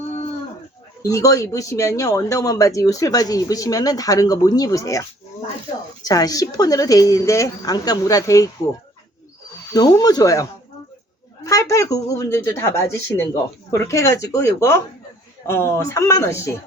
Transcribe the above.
이거 입으시면요, 원더우먼 바지, 요술 바지 입으시면은 다른 거 못 입으세요. 자, 시폰으로 돼 있는데 안감 우라 돼 있고 너무 좋아요. 8899 분들도 다 맞으시는 거. 그렇게 해가지고 이거 3만원씩.